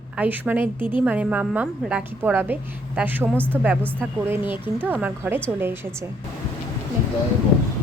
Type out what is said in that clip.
আয়ুষ্মানের দিদি মানে মাম্মাম রাখি পরাবে, তার সমস্ত ব্যবস্থা করে নিয়ে কিন্তু আমার ঘরে চলে এসেছে।